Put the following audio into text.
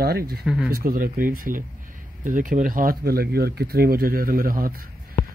आ रही जी, इसको ज़रा करीब से ले। ये देखिए मेरे हाथ में लगी और कितनी मुझे जो है मेरे हाथ।